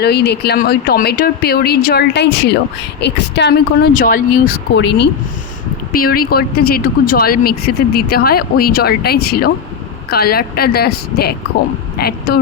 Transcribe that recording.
ভালোই দেখলাম ওই টমেটোর পিউরির জলটাই ছিল, এক্সট্রা আমি কোনো জল ইউজ করিনি। পিউরি করতে যেটুকু জল মিক্সিতে দিতে হয় ওই জলটাই ছিল। কালারটা জাস্ট দেখো, এত।